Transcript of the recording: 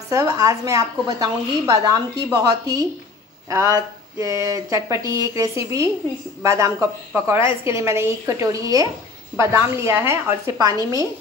सब आज मैं आपको बताऊंगी बादाम की बहुत ही चटपटी एक रेसिपी, बादाम का पकौड़ा। इसके लिए मैंने एक कटोरी ये बादाम लिया है और इसे पानी में।